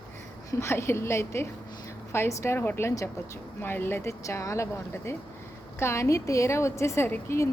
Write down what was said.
మా ఇల్లు అయితే 5 స్టార్ హోటల్ అని చెప్పొచ్చు. మా ఇల్లు అయితే చాలా బాగుంటుంది. కానీ తీరా వచ్చేసరికి.